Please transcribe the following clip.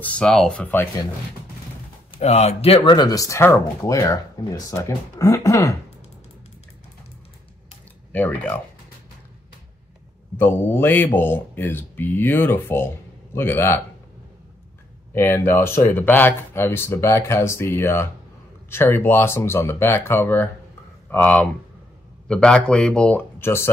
Itself, if I can get rid of this terrible glare. Give me a second. There we go. The label is beautiful. Look at that. And I'll show you the back. Obviously, the back has the cherry blossoms on the back cover. The back label just